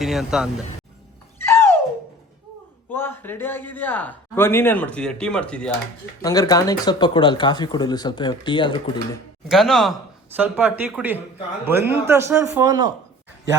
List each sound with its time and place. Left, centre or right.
0.0 s a man's voice: centre
1.4 s music: centre
2.9 s a man's voice: centre
9.5 s a man's voice: centre